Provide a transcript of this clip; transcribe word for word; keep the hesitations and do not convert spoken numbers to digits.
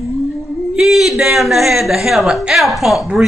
He damn near had to have an air pump breathe.